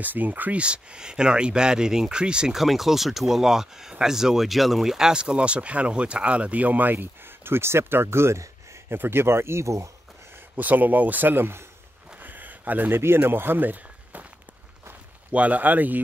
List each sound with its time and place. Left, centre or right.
0.0 s speech: right
0.6 s speech: centre
2.5 s speech: centre; by 8.9 s right
8.9 s speech: right
10.5 s speech: right
12.2 s a sound: right
13.0 s speech: right
15.3 s speech: right